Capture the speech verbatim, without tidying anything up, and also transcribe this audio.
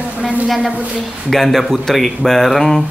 Main ganda putri. Ganda putri bareng.